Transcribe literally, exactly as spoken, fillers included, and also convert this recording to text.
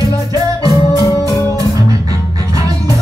La llevo.